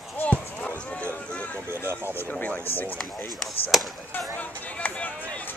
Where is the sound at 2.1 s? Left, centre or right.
Left.